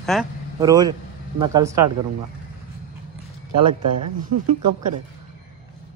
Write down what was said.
हैं रोज? मैं कल स्टार्ट करूंगा। क्या लगता है कब करें?